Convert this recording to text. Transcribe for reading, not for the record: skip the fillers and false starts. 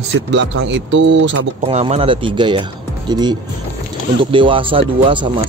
Seat belakang itu sabuk pengaman ada 3 ya. Jadi untuk dewasa 2 sama